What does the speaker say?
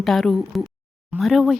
ఉంటారు. మరోవైపు.